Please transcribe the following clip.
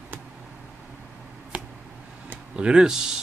Look at this.